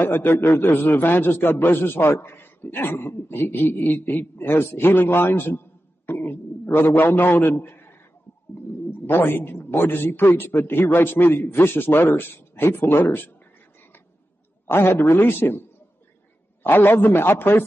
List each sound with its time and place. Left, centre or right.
0.0 s a man's voice: left
9.0 s a man's voice: left
14.7 s a man's voice: left
16.6 s a man's voice: left